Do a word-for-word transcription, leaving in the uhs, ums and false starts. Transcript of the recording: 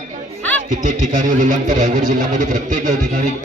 कित्येक ठिकाणी बोलल्यानंतर रायगड जिल्ह्यामध्ये प्रत्येक ठिकाणी.